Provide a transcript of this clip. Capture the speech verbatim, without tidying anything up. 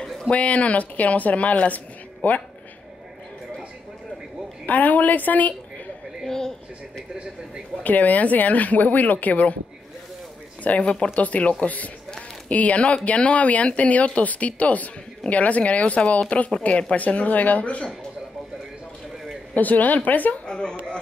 Bueno, no es que queramos ser malas. Ahora. Ahora, Lexani. Que le venía a enseñar el huevo y lo quebró. Se fue por tostilocos. Y ya no, ya no habían tenido tostitos. Ya la señora ya usaba otros porque al parecer no se había llegado. ¿Le subieron el precio?